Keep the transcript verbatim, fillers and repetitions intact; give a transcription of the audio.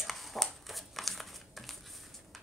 top.